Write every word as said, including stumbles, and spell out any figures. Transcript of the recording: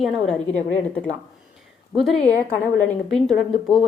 ஒரு அறிகுறியாக கூட எடுத்துக்கலாம். குதிரையை கனவுல நீங்கள் பின்தொடர்ந்து போவது.